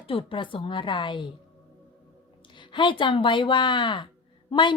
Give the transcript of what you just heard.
จุดประสงค์อะไร ให้จำไว้ว่าไม่